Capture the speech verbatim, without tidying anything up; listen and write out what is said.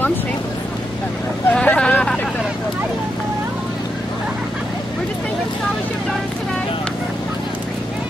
I'm shameless. We're just thanking scholarship donors today.